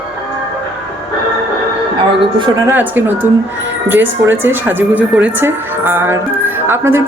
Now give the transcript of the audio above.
আমার গোপুসোনারা আজকে নতুন ড্রেস পরেছে, সাজুগুজু করেছে। আর আপনাদের